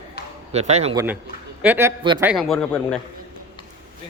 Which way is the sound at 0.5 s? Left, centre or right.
Right.